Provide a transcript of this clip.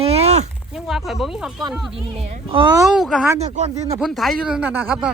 ยังว่าข่อยบ่มีฮอดก้อนขี้ดินแหม เอ้ากะหาเนี่ยก้อนดินน่ะเพิ่นไถอยู่นั่นน่ะนะครับ